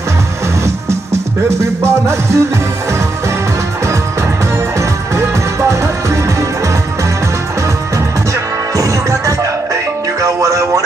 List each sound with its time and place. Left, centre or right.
1.6 s music: right
4.7 s music: right
8.7 s music: right